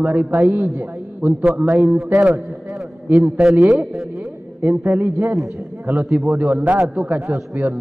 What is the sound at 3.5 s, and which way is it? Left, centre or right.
Speech, centre.